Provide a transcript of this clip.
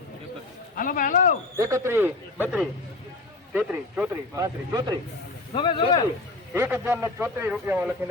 હાલો ભાઈ, હાલો. 31, 32, 33, 34, 35, 34. જોવે જોવે. 1034 રૂપિયામાં લખીને.